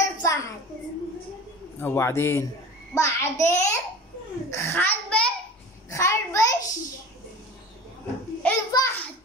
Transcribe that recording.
الفهد. وبعدين؟ بعدين خربش الفهد.